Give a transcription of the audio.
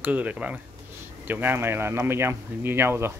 Cư này các bác này. Chiều ngang này là 55 như nhau rồi.